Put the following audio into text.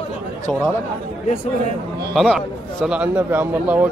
صورها لك؟ ليه صورها؟ قناع. صلى على النبي عم الله.